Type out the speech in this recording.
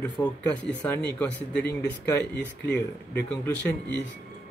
The forecast is sunny considering the sky is clear. The conclusion is